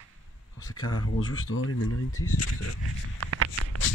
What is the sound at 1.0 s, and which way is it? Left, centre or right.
Speech, left.